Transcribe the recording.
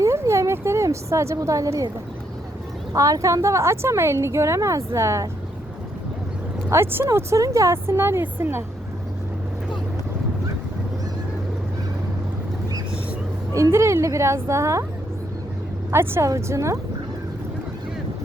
Yemekleri yemiş. Sadece buğdayları yedi. Arkanda var. Aç ama elini, göremezler. Açın, oturun, gelsinler yesinler. İndir elini biraz daha. Aç avucunu.